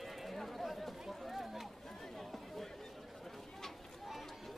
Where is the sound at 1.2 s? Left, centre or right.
Centre.